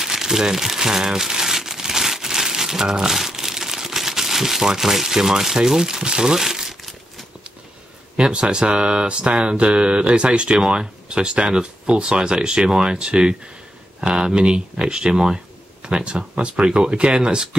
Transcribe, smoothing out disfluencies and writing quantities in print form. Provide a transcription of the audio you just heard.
We then have looks like an HDMI cable. Let's have a look. Yep, so it's a standard, it's HDMI, so standard full-size HDMI to mini HDMI connector. That's pretty cool. Again, that's